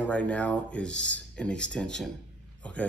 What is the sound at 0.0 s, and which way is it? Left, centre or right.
Speech, centre.